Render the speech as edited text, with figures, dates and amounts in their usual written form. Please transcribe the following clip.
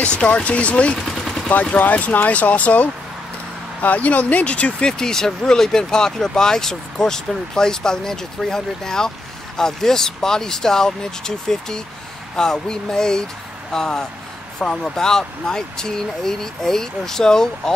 Starts easily. Bike drives nice also. You know, the Ninja 250s have really been popular bikes. Of course, it's been replaced by the Ninja 300 now. This body style Ninja 250 we made from about 1988 or so.